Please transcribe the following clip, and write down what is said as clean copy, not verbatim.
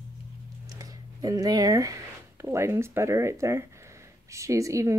In there, the lighting's better right there. She's eating.